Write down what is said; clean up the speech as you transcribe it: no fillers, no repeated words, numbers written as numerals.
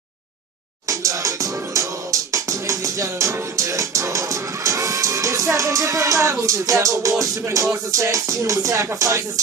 Ladies and gentlemen. There's 7 different levels to devil worship and horse sex, human sacrifices.